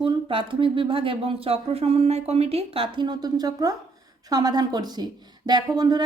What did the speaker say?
School প্রাথমিক বিভাগ এবং চক্র সমন্বয় কমিটি কাঁথি নতুন চক্র সমাধান করছি। দেখো বন্ধুরা।